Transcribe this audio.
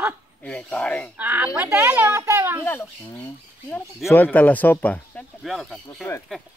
Y de Karen. Ah, pues dele, don Esteban. Dígalo. Suelta la sopa. Dígalo, Karen.